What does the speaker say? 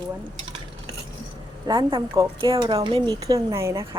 วน ร้านตำเกาะแก้วเราไม่มีเครื่องในนะคะ